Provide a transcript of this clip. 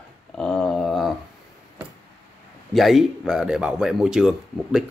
giấy và để bảo vệ môi trường. Mục đích.